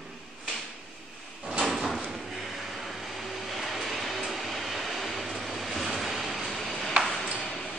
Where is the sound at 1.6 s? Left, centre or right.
Centre.